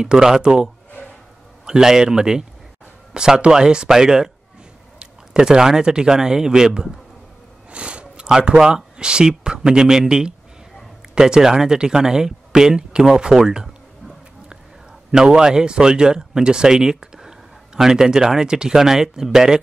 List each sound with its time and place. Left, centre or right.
0.0 s speech: centre
1.0 s a sound: left
1.7 s speech: centre
5.3 s speech: centre
13.5 s a sound: centre
15.0 s speech: centre